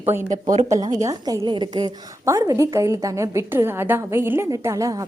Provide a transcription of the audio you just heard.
இப்போ இந்த பொறுப்பெல்லாம் யார் கையில் இருக்குது? பார்வதி கையில் தானே. விட்டுரு, அதான் அவ இல்லைன்னுட்டால.